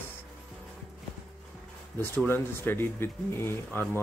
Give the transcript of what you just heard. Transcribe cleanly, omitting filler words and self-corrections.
The students studied with me are more